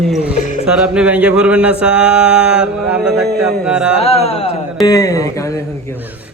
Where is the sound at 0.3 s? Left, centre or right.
Left.